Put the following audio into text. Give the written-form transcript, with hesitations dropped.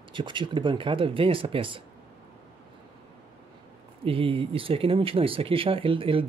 Tico-tico de bancada, vem essa peça. E isso aqui não é mentira, não. Isso aqui já ele.